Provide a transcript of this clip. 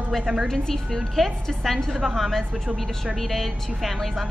With emergency food kits to send to the Bahamas, which will be distributed to families on